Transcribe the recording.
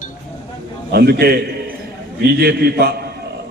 అందుకే బీజేపీ.